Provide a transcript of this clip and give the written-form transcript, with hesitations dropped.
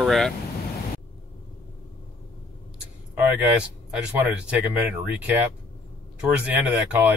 We're at. All right, guys, I just wanted to take a minute and recap. Towards the end of that call, I